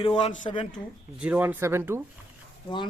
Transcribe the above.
0172 0172 1।